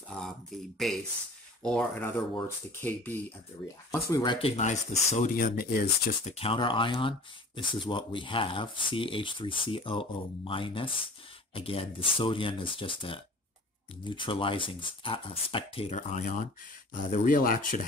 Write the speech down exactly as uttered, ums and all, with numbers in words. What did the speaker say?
um, the base, or in other words, the K B of the reaction. Once we recognize the sodium is just a counter ion, this is what we have, C H three C O O minus. Again, the sodium is just a neutralizing a spectator ion. Uh, the real action